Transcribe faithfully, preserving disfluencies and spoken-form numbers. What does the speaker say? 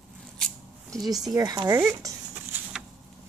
Did you see your heart?